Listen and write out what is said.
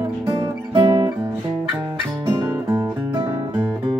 (no speech)